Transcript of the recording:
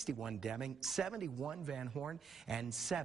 61 Deming, 71 Van Horn, and 7.